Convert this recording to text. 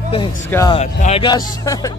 Thanks God. All right, guys.